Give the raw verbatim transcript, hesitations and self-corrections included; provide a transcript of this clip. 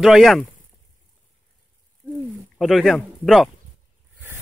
Dra igen. Har dragit igen. Bra.